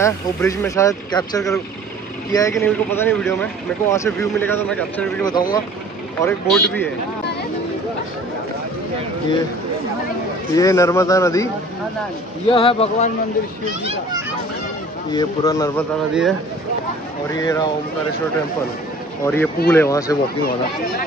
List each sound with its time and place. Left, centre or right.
0.0 s speech: centre
10.5 s speech: centre
12.4 s speech: centre
15.1 s speech: centre
16.1 s speech: centre
17.3 s speech: centre
19.2 s speech: centre